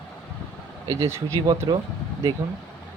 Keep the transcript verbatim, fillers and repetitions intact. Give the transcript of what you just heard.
এই যে সূচিপত্র দেখুন।